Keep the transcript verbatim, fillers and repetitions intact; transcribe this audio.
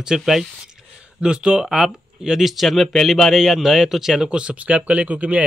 Price. दोस्तों आप यदि इस चैनल में पहली बार है या नए हैं तो चैनल को सब्सक्राइब कर लें, क्योंकि मैं।